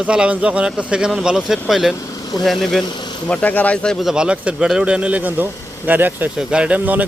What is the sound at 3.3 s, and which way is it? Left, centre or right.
Speech, centre.